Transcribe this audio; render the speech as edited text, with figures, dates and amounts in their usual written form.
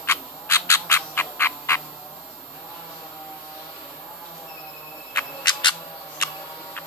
(no speech)